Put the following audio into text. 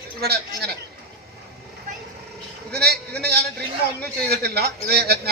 ഇവിടെ ഇങ്ങനെ ഇതിന് ഞാൻ ട്രിം ഒന്നും ചെയ്തിട്ടില്ല. ഇത്.